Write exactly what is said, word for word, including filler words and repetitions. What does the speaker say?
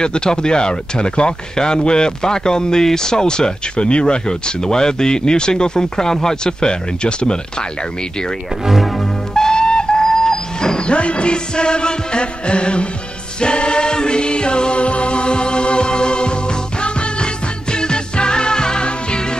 At the top of the hour at ten o'clock, and we're back on the soul search for new records in the way of the new single from Crown Heights Affair in just a minute. Hello, me dearie. ninety-seven F M Stereo. Come and listen to the sound you.